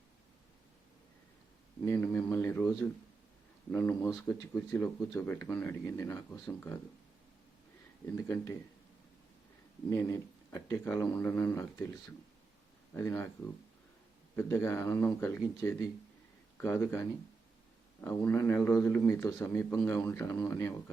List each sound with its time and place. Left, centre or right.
1.8 s a man's voice: centre
8.0 s a man's voice: centre
9.9 s a man's voice: centre
12.9 s a man's voice: centre
14.3 s a man's voice: centre